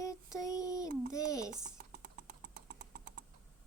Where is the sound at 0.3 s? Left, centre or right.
Centre.